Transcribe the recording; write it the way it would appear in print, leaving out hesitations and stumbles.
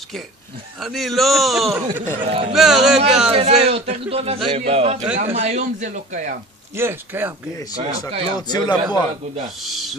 כן. אני לא. מהרגע הזה. השאלה היותר גדולה שלי, למה היום זה לא קיים? יש, קיים. יש, רק לא הוציאו לפועל.